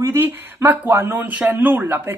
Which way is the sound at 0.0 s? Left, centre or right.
Right.